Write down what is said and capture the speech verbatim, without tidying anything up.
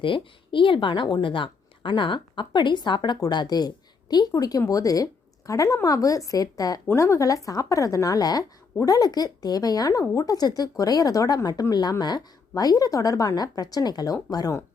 இயல்பான ஒன்று தான். ஆனால் அப்படி சாப்பிடக்கூடாது. டீ குடிக்கும்போது கடலை மாவு சேர்த்த உணவுகளை சாப்பிட்றதுனால உடலுக்கு தேவையான ஊட்டச்சத்து குறையிறதோட மட்டும் இல்லாமல் வயிறு தொடர்பான பிரச்சனைகளும் வரும்.